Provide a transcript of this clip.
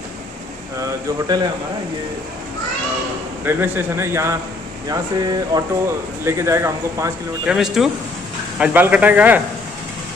जो होटल है हमारा, ये रेलवे स्टेशन है। यहाँ से ऑटो लेके जाएगा हमको 5 किलोमीटर। क्या मिस्टू, आज बाल कटाएगा?